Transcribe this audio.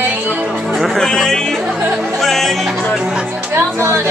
Way, way. Come on.